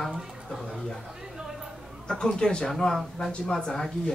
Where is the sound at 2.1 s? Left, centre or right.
Centre.